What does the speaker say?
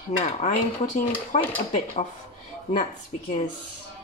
Now I'm putting quite a bit of nuts because